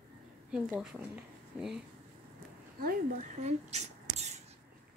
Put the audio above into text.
Your boyfriend. Yeah. Our boyfriend.